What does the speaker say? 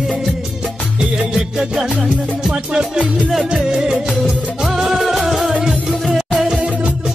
එය දැක ගන්න මට පින් ලැබේදෝ. ආ.